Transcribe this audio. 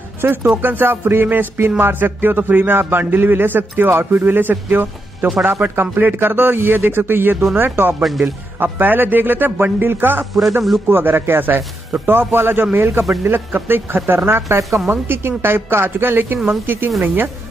सो इस टोकन से आप फ्री में स्पिन मार सकते हो, तो फ्री में आप बंडल भी ले सकते हो, आउटफिट भी ले सकते हो। तो फटाफट कंप्लीट कर दो। और ये देख सकते हो ये दोनों है टॉप बंडल। अब पहले देख लेते हैं बंडल का पूरा एकदम लुक वगैरह कैसा है। तो टॉप वाला जो मेल का बंडल है कतई खतरनाक टाइप का, monkey king type का आ चुका है, लेकिन मंकी किंग नहीं है।